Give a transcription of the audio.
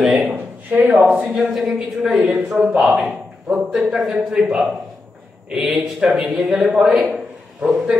সেই অক্সিজেন থেকে কিছুটা ইলেকট্রন পাবে, প্রত্যেকটা ক্ষেত্রেই পাবে। এই এইচটা বেরিয়ে গেলে পরে প্রত্যেক।